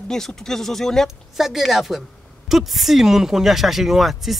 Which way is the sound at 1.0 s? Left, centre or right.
Centre.